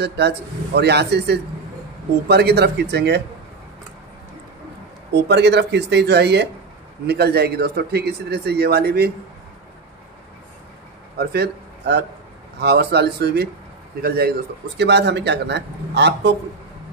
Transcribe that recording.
Touch और यहाँ से इसे ऊपर की तरफ खींचेंगे। ऊपर की तरफ खींचते ही जो है ये निकल जाएगी दोस्तों। ठीक इसी तरह से ये वाली भी और फिर हावर्स वाली सुई भी निकल जाएगी दोस्तों। उसके बाद हमें क्या करना है, आपको।